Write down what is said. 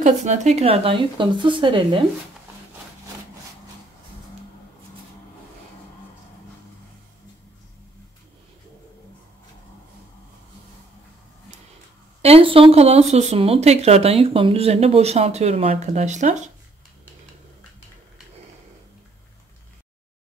Katına tekrardan yufkamızı serelim. En son kalan sosumu tekrardan yufkamın üzerine boşaltıyorum arkadaşlar.